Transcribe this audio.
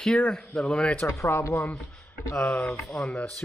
Here, that eliminates our problem of on the